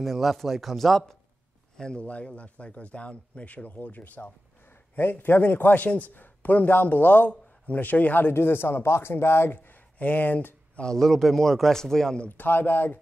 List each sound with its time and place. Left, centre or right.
0.0 s a man's voice: centre
1.8 s a man's voice: centre; by 8.3 s left
8.3 s speech: left
11.0 s a man's voice: centre
12.3 s speech: left